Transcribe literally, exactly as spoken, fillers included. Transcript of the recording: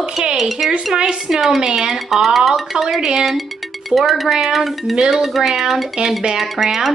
Okay, here's my snowman all colored in, foreground, middle ground, and background.